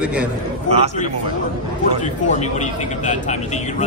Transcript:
Again. Last in a moment. 43.4. I mean, what do you think of that time? You think you can run?